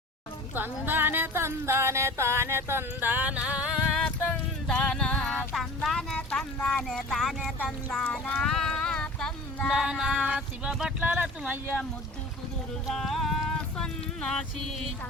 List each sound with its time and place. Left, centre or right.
0.5 s music: right
4.0 s music: centre
6.6 s speech: centre
8.3 s a sound: centre
9.7 s a sound: centre
11.0 s speech: centre
12.9 s music: centre
13.7 s speech: centre